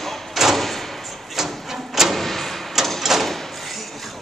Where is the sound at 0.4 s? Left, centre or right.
Centre.